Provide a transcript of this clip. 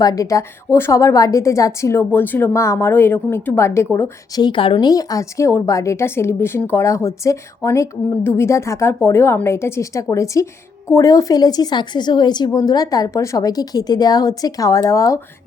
বার্থডেটা। ও সবার বার্থডেতে যাচ্ছিল, বলছিল মা আমারও এরকম একটু বার্থডে করো। সেই কারণেই আজকে ওর বার্থডেটা সেলিব্রেশন করা হচ্ছে। অনেক দুবিধা থাকার পরেও আমরা এটা চেষ্টা করেছি, করেও ফেলেছি, সাকসেসও হয়েছি বন্ধুরা। তারপর সবাইকে খেতে দেওয়া হচ্ছে, খাওয়া দাওয়াও।